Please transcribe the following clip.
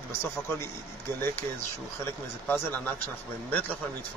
בסוף הכל יתגלה כאיזשהו חלק מאיזה פאזל ענק שאנחנו באמת לא יכולים לתפוס.